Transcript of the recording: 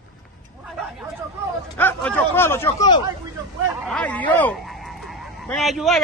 Ah, lo chocó, lo chocó. Ay, Dios. Ven a ayudar.